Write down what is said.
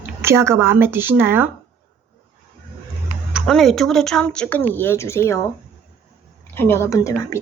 귀하가 마음에 드시나요? 오늘 유튜브도 처음 찍으니 이해해주세요. 전 여러분들만 믿.